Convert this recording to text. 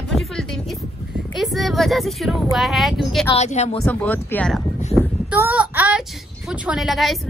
Beautiful दिन इस वजह से शुरू हुआ है क्योंकि आज है मौसम बहुत प्यारा। तो आज कुछ होने लगा है इस।